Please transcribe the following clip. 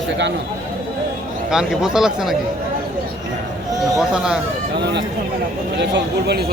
কান কি পোষা লাগছে নাকি? না, পচা না। সব কুরবানি।